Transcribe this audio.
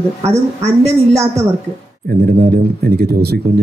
അതും അന്നമില്ലാത്തവർക്ക്. എന്നിരുന്നാലും എനിക്ക് ജോസി കുഞ്ഞ്.